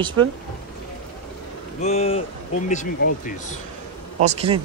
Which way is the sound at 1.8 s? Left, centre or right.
Centre.